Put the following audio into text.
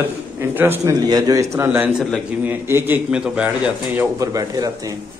Interest नहीं लिया जो इस तरह लाइन से लगी हुई हैं, एक एक में तो बैठ जाते हैं या ऊपर बैठे रहते हैं।